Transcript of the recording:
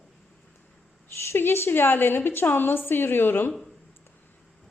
Şu yeşil yerlerini bıçağımla sıyırıyorum.